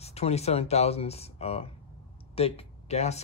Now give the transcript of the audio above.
It's 27 thousandths thick gas.